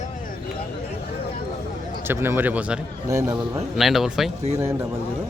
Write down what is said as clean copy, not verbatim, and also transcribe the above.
చెప్పు, నెంబర్ చెప్పు ఒకసారి. 955. 955. 3900.